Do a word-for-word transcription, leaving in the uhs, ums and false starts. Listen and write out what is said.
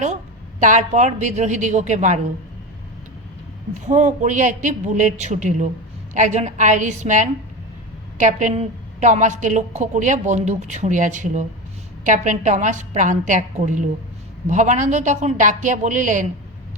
তারপর বিদ্রোহীদিগকে মারো। ভোঁ করিয়া একটি বুলেট ছুটিল। একজন আইরিশম্যান ক্যাপ্টেন টমাসকে লক্ষ্য করিয়া বন্দুক ছুঁড়িয়াছিল। ক্যাপ্টেন টমাস প্রাণ ত্যাগ করিল। ভবানন্দ তখন ডাকিয়া বলিলেন।